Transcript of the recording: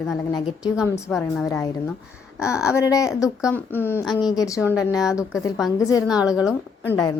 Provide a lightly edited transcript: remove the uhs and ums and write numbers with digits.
അല്ലെങ്കിൽ negative comments പറയുന്നവരായിരുന്നു. അവരുടെ ദുഃഖം അംഗീകരിച്ചുകൊണ്ട് തന്നെ ആ ദുഃഖത്തിൽ പങ്കുചേരുന്ന ആളുകളും ഉണ്ടായിരുന്നു.